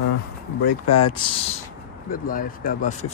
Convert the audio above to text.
Brake pads, good life, got about 50.